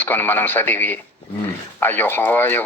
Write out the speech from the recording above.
మనం చదివి ఆ యెహోవా.